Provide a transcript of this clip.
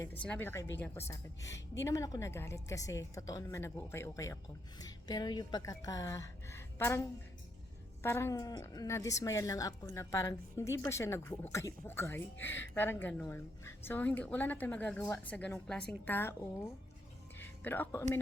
Sinabi ng kaibigan ko sa akin, hindi naman ako nagalit kasi totoo naman nag-uukay-ukay ako. Pero yung parang nadismaya lang ako na parang hindi ba siya nag-uukay-ukay? Parang ganun. So, hindi, wala na tayong magagawa sa ganong klaseng tao. Pero ako,